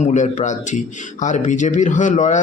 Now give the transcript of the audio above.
তৃণমূলের প্রার্থী। আর বিজেপির হয়ে লড়াই।